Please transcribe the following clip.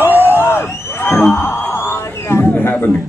What happened?